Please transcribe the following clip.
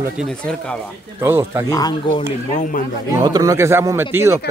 Lo tiene cerca, va. Todo está aquí. Mango, limón, mandarín. Nosotros no es que seamos metidos,